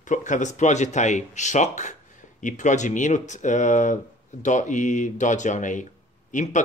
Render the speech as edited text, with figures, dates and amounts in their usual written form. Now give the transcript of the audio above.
Kada prođe taj šok i prođe minut i dođe onaj impact.